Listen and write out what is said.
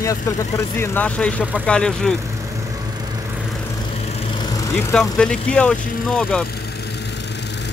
Несколько корзин, наша еще пока лежит. Их там вдалеке очень много.